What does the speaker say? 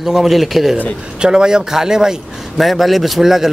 दूंगा, मुझे लिख के दे देना। चलो भाई अब खा लें भाई, मैं पहले बिस्मिल्लाह कर।